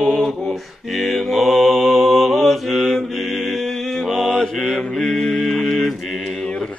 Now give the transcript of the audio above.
И на земли мир.